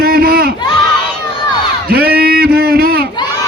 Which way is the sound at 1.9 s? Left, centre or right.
Right.